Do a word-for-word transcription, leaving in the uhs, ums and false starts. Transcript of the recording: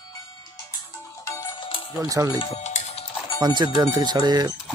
জল ছাড়লেই তো পাঞ্চেত ড্যাম থেকে ছাড়ে।